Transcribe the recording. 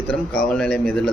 காவல் நிலையம் எதிரில்.